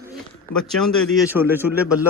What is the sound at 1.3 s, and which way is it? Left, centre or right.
Speech, centre.